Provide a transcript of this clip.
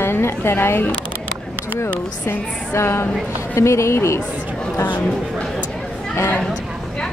That I drew since the mid-'80s, and.